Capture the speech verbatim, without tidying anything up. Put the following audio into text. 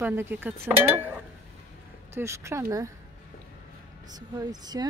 Dzbanek, jaka cena? To jest szklane. Słuchajcie.